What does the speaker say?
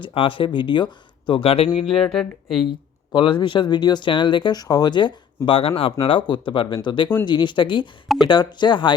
আসে ভিডিও। তো gardening related এই পলাশ বিশ্বাস ভিডিওস চ্যানেল দেখে সহজে বাগান আপনারাও করতে পারবেন। তো দেখুন জিনিসটা কি, এটা হচ্ছে।